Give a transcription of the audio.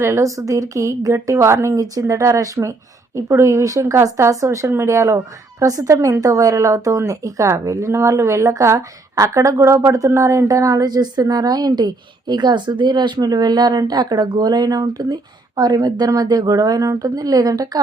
సుధీర్కి గట్టి వార్నింగ్ ఇచ్చిందట రష్మి. ఇప్పుడు ఈ విషయం కాస్త సోషల్ మీడియాలో ప్రస్తుతం ఎంతో వైరల్ అవుతుంది. ఇక వెళ్ళిన వాళ్ళు వెళ్ళక అక్కడ గొడవ పడుతున్నారేంటని ఆలోచిస్తున్నారా ఏంటి? ఇక సుధీర్ రష్మిలు వెళ్ళారంటే అక్కడ గోలైనా ఉంటుంది, వారి ఇద్దరి మధ్య గొడవైనా ఉంటుంది, లేదంటే.